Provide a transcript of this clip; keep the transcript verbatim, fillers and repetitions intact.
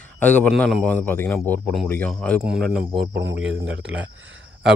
அதுக்கப்புறம் தான் நம்ம வந்து பார்த்திங்கன்னா போர் போட முடியும். அதுக்கு முன்னாடி நம்ம போர் போட முடியாது இந்த இடத்துல.